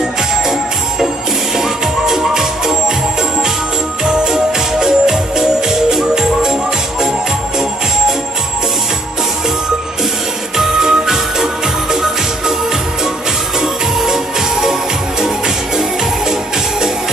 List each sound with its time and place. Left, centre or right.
0.5 s music: centre
4.0 s music: centre
10.6 s music: centre
13.6 s music: centre